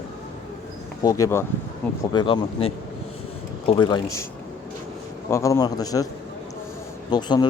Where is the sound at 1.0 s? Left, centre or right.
Centre.